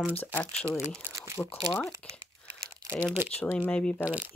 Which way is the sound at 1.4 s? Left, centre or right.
Left.